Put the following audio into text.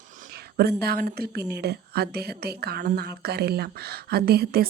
വൃന്ദാവനത്തിൽ പിന്നീട് അദ്ദേഹത്തെ കാണുന്ന ആൾക്കാരെല്ലാം അദ്ദേഹത്തെ